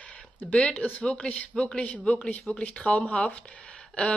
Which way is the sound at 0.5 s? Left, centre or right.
Left.